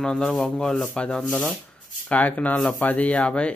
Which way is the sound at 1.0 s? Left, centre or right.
Left.